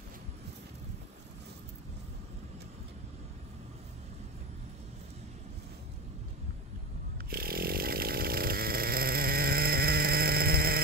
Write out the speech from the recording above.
(no speech)